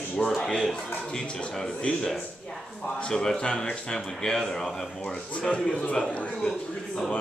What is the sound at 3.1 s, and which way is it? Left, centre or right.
A man's voice, centre.